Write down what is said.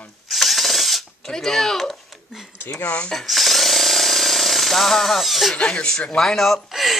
What do I do? Keep going. Stop. Okay, now you're stripping. Line up.